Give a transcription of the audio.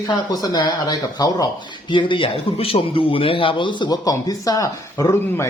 ค่าโฆษณาอะไรกับเขาหรอก เพียงแต่อยากให้คุณผู้ชมดูนะครับว่ารู้สึกว่ากล่องพิซซ่ารุ่นใหม่